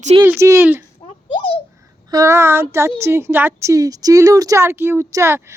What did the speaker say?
চিল চিল, হ্যাঁ যাচ্ছি যাচ্ছি। চিল উঠছে আর কি উঠছে।